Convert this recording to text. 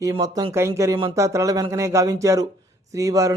ఈ మొత్తం కైంకర్యమంతా తెరల వెనకనే గావించారు. శ్రీవారిని.